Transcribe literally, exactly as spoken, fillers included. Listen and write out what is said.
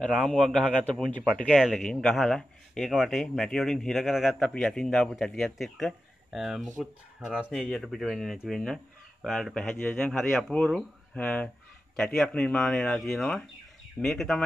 රාමුවක් ගහගත්ත පුංචි පටි කෑල්ලකින් ගහලා ඒක වටේ මැටි වලින් හිර කරගත්ත අපි යටින් දාපු තැටියත් එක්ක මුකුත් රස්නේ එළියට පිට වෙන්නේ නැති වෙන්න ඔයාලට පැහැදිලිද? දැන් හරි අපූර්ව තැටියක් නිර්මාණය වෙලා තියෙනවා. මේක තමයි.